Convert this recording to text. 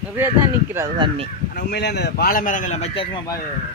நிறைய தான் நிற்கிறது தண்ணி. ஆனால் உண்மையிலே அந்த வாழை மரங்களை வச்சா சும்மா.